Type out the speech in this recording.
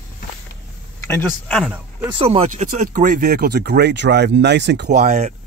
And just, I don't know, there's so much. It's a great vehicle. It's a great drive, nice and quiet.